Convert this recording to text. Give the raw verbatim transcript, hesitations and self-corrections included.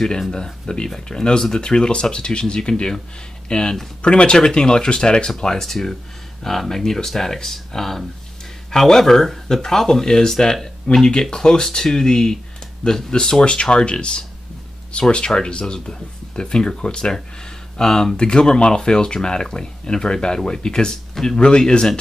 In the, the B vector. And those are the three little substitutions you can do. And pretty much everything in electrostatics applies to uh, magnetostatics. Um, however, the problem is that when you get close to the, the, the source charges, source charges, those are the, the finger quotes there, um, the Gilbert model fails dramatically in a very bad way because it really isn't.